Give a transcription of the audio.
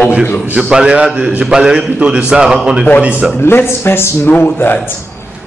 Je parlerai plutôt de ça avant qu'on ne finisse. But let's first know that.